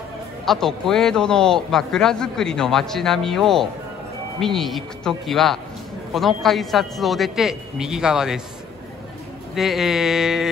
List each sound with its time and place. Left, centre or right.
0.5 s a man's voice: centre
9.6 s a man's voice: centre